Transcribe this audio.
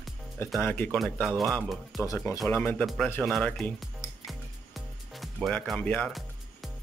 Están aquí conectados ambos. Entonces, con solamente presionar aquí, voy a cambiar.